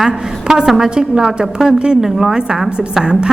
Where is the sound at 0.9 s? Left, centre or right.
Centre.